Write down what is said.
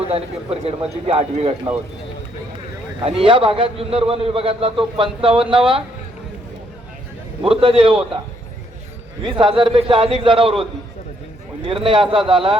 आणि पिंपरखेडमधली ती आठवी घटना होती. आणि या भागात जुन्नर वन विभागातला तो 55वा मृतदेह होता. 20,000 पेक्षा अधिक जनावर होती. निर्णय असा झाला.